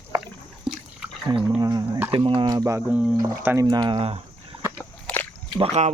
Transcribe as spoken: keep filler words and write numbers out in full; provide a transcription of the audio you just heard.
Ayan, mga, ito yung mga bagong tanim na baka.